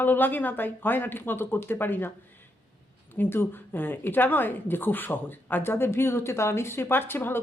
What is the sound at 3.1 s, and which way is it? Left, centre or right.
Speech, left.